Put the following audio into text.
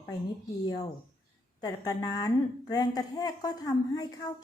ไปนิดเดียว แต่กระนั้นแรงกระแทกก็ทำให้ข้าว